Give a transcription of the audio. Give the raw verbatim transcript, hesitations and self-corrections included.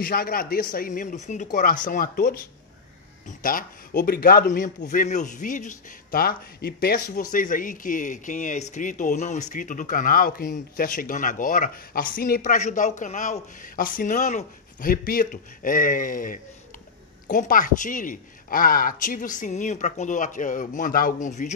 Já agradeço aí mesmo do fundo do coração a todos, tá? Obrigado mesmo por ver meus vídeos, tá? E peço vocês aí que quem é inscrito ou não inscrito do canal, quem está chegando agora, assine aí para ajudar o canal. Assinando, repito, é, compartilhe, ative o sininho para quando eu mandar algum vídeo.